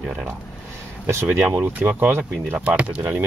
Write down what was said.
Migliorerà. Adesso vediamo l'ultima cosa, quindi la parte dell'alimentazione.